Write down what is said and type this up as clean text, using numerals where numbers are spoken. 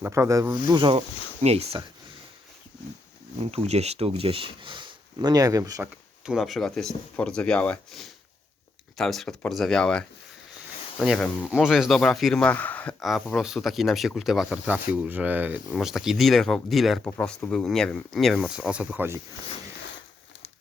Naprawdę w dużo miejscach. Tu gdzieś, tu gdzieś. No nie wiem, wszak tu na przykład jest pordzewiałe. Tam jest na przykład pordzewiałe. No nie wiem, może jest dobra firma, a po prostu taki nam się kultywator trafił, że może taki dealer po prostu był, nie wiem, o co tu chodzi.